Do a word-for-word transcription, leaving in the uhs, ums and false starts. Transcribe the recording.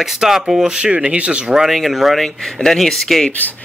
Like, stop or we'll shoot, and he's just running and running, and then he escapes.